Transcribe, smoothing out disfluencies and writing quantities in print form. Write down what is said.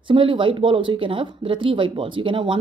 Similarly, white ball also you can have, there are three white balls. You can have one